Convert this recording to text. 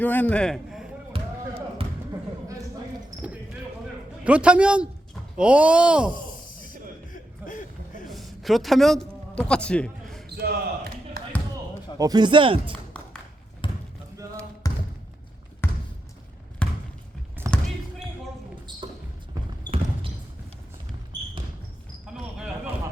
했네. 그렇다면 오! 그렇다면 똑같이. 빈센트.